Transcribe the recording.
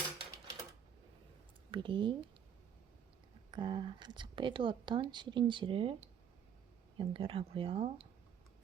미리 아까 살짝 빼두었던 syringe를 연결하고요.